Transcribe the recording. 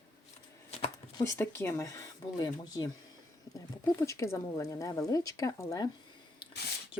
Ось такими були мої покупочки, замовлення невеличке, але.